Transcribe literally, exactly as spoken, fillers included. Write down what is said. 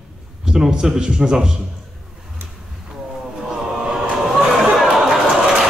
Którą chcę być już na zawsze.